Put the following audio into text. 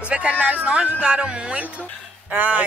Os veterinários não ajudaram muito. Ai,